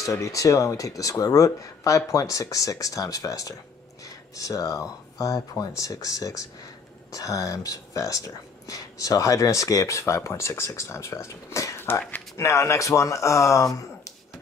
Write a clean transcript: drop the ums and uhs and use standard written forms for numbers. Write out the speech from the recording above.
32, and we take the square root, 5.66 times faster. So 5.66 times faster. So hydrogen escapes 5.66 times faster. All right, now next one.